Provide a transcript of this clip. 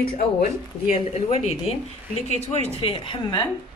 الأول ديال الوالدين اللي كيتواجد فيه حمام.